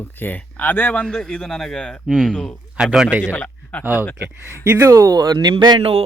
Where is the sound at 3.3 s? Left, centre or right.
Centre.